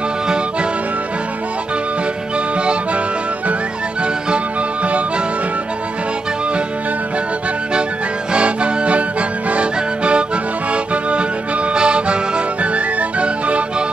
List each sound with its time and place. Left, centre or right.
2.6 s music: right
8.3 s accordion: right
9.5 s music: right
10.7 s accordion: right
11.7 s music: right